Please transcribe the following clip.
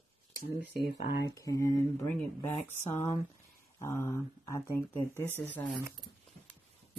Let me see if I can bring it back some. I think that this is a